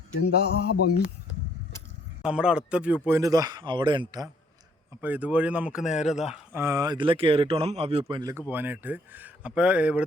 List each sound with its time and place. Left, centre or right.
0.2 s a sound: left
2.2 s a man's voice: centre
4.9 s speech: centre
5.9 s speech: left
6.3 s a man's voice: centre